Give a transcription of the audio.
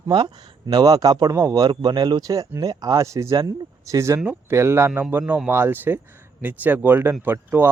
માં નવા કાપડમાં વર્ક બનેલું છે અને આ સિઝનનો પહેલા નંબરનો માલ છે. નીચે ગોલ્ડન પટ્ટો.